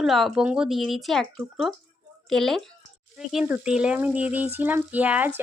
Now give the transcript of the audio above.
লবঙ্গ দিয়ে দিচ্ছি এক টুকরো তেলে। কিন্তু তেলে আমি দিয়ে দিয়েছিলাম পেঁয়াজ।